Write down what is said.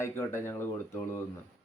ആയിക്കോട്ടെ ഞങ്ങൾ കൊടുത്തോളൂ എന്ന്.